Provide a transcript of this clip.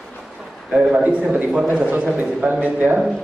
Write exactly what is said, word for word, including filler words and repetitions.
La dermatitis herpetiforme se asocia principalmente a